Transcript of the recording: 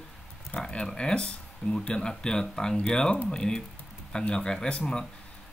KRS, kemudian ada tanggal, ini tanggal KRS.